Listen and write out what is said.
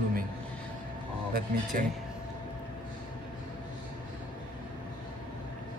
Blooming. Let me check.